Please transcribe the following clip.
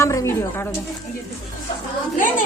Video काढो।